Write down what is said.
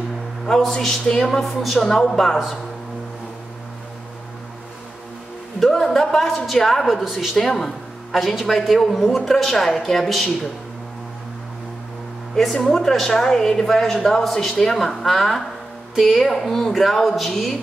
Ao sistema funcional básico. Da parte de água do sistema, a gente vai ter o Mutrashaya, que é a bexiga. Esse Mutrashaya, ele vai ajudar o sistema a ter um grau de